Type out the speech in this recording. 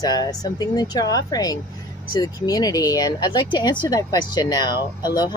Something that you're offering to the community? And I'd like to answer that question now. Aloha.